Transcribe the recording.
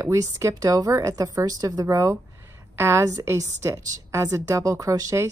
We skipped over at the first of the row as a stitch, as a double crochet.